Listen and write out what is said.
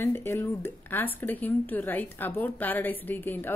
Elwood asked him to write about Paradise Regained.